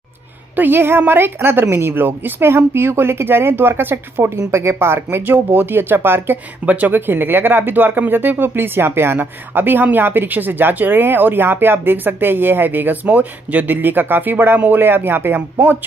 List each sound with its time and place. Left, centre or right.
0.6 s speech: right
6.6 s speech: right